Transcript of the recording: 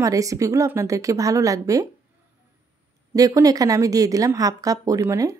আমার রেসিপিগুলো আপনাদেরকে ভালো লাগবে। দেখুন, এখানে আমি দিয়ে দিলাম হাফ কাপ পরিমাণে।